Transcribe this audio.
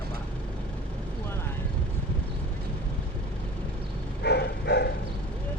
กลัวหลาย